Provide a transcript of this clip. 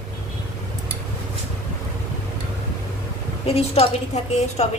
যদি স্ট্রবেরি থাকে স্ট্রবেরি।